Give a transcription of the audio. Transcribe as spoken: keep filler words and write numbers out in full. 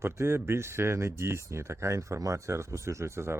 Паспорти більше не дійсні. Така інформація розповсюджується зараз.